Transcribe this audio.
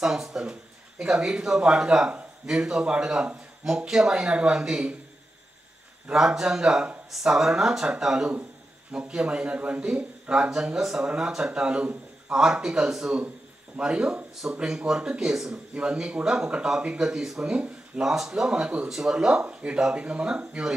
సంస్థలు. ఇక వీటితో పాటుగా ముఖ్యమైనటువంటి రాజ్యాంగ సవరణ చట్టాలు, ముఖ్యమైనటువంటి రాజ్యాంగ సవరణ చట్టాలు, ఆర్టికల్స్ మరియు సుప్రీంకోర్టు కేసులు, ఇవన్నీ కూడా ఒక టాపిక్గా తీసుకొని లాస్ట్లో మనకు చివరిలో ఈ టాపిక్ను మనం వివరిస్తాం.